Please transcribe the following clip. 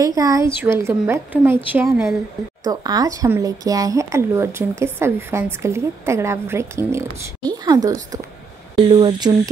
Hey guys, welcome back to my channel. तो आज हम लेके आए हैं अल्लू अर्जुन के सभी फैंस के लिए तगड़ा ब्रेकिंग न्यूज। जी हाँ दोस्तों, अल्लू अर्जुन।